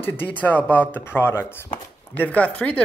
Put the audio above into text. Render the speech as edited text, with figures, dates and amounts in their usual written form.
To detail about the product, they've got three